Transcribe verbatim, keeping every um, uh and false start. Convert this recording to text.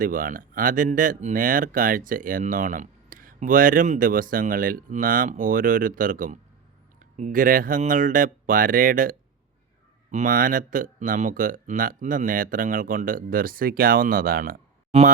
പതിവാണ്. അതിന്റെ നേർക്കാഴ്ച എന്നോണം വരും ദിവസങ്ങളിൽ നാം ഓരോരുത്തർക്കും ഗ്രഹങ്ങളുടെ പരേഡ് മാനത്ത് നമുക്ക് നഗ്നനേത്രങ്ങൾ കൊണ്ട് ദർശിക്കാവുന്നതാണ്.